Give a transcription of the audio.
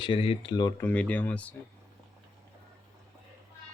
Hit low to medium আছে।